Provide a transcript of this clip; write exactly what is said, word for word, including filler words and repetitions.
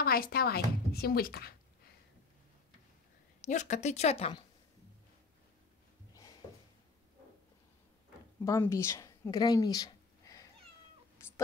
Вставай, вставай, Симбулька. Нюшка, ты чё там? Бомбишь, громишь.